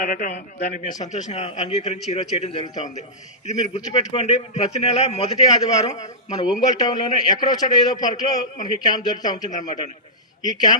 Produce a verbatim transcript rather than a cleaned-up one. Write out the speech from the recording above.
అడగటం దానికి మేము సంతోషంగా అంగీకరించి ఈరోజు చేయడం జరుగుతూ ఉంది. ఇది మీరు గుర్తుపెట్టుకోండి, ప్రతి నెల మొదటి ఆదివారం మన ఒంగోలు టౌన్లోనే ఎక్కడో చోట ఏదో పార్క్లో మనకి క్యాంప్ జరుగుతూ ఉంటుంది అనమాట. ఈ క్యాంప్.